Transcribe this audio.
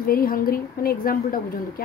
Very hungry. ମାନେ ଏକ୍ଜାମ୍ପଲ୍ଟା ବୁଝନ୍ତୁ।